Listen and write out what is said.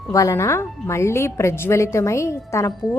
వలన మళ్లీ ప్రజ్వలితమై తన